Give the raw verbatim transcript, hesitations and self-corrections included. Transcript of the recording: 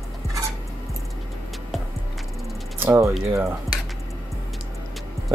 Oh yeah.